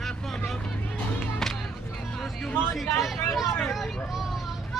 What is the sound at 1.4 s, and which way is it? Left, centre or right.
Music, centre.